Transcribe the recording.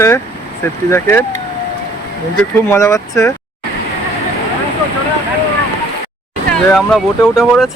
Safety jacket, কিন্তু খুব মজা পাচ্ছে। যে আমরা বোটে উঠে পড়েছি।